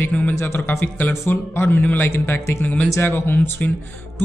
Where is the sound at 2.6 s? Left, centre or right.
Left.